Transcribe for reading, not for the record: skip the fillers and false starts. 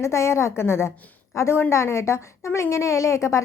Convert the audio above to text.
തയ്യാറാക്കുന്നത്. അതുകൊണ്ടാണ് കേട്ടോ നമ്മളിങ്ങനെ ഇലയൊക്കെ.